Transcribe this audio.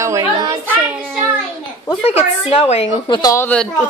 Snowing. Looks like it's snowing with all the.